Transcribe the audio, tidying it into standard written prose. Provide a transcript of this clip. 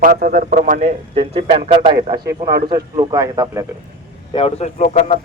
5,000 प्रमाणे ज्यांचे pan card आहेत असे एकूण 68 लोक आहेत आपल्याकडे. त्या 68 लोकांना.